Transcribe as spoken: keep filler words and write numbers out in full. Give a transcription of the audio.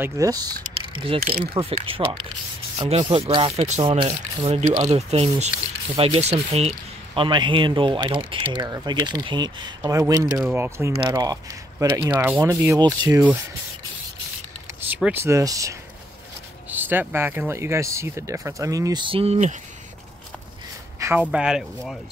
Like this, because it's an imperfect truck. I'm gonna put graphics on it. I'm gonna do other things. If I get some paint on my handle, I don't care. If I get some paint on my window, I'll clean that off. But, you know, I wanna be able to spritz this, step back, and let you guys see the difference. I mean, you've seen how bad it was.